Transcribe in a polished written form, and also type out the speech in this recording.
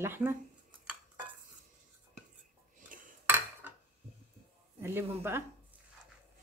اللحمة، قلبهم بقى.